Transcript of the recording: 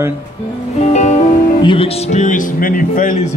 You've experienced many failures.